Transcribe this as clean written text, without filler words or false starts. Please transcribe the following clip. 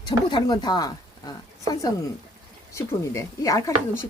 전부 다른 건 다 산성 식품인데 이 알칼리성